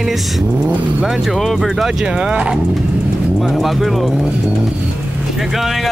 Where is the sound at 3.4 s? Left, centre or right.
Centre.